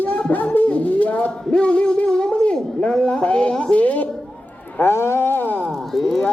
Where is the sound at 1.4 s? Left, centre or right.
Centre.